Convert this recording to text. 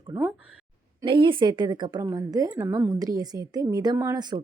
இருக்கணும். நெய்யை சேர்த்ததுக்கப்புறம் வந்து நம்ம முந்திரியை சேர்த்து மிதமான.